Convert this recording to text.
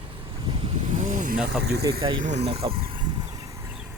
นู่นนะครับ อยู่ใกล้ๆนู่นนะครับ